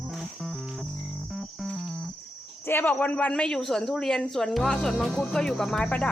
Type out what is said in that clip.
เจ๊บอกวันๆไม่อยู่สวนทุเรียนสวนเงาะสวนมังคุดก็อยู่กับไม้ประดับ